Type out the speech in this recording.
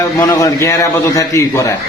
মনে করেন কি এর আপাতত ঠিক করে।